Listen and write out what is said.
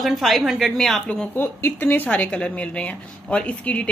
500 में आप लोगों को इतने सारे कलर मिल रहे हैं। और इसकी डिटेल।